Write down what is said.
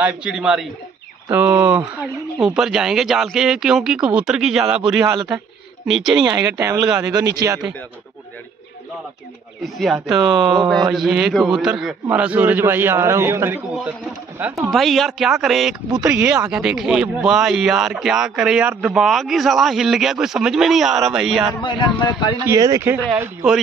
Live चिड़ी मारी। तो ऊपर जाएंगे जाल के, क्योंकि कबूतर की ज़्यादा बुरी हालत है, नीचे नहीं आएगा, टाइम लगा देगा नीचे आते। तो ये कबूतर हमारा सूरज भाई आ रहा है ऊपर। भाई यार क्या करे, एक कबूतर ये आ गया, देखे भाई यार क्या करे यार, दिमाग ही साला हिल गया, कोई समझ में नहीं आ रहा भाई यार। ये देखे और।